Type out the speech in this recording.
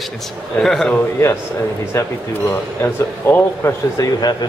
And so, yes, and he's happy to answer all questions that you have.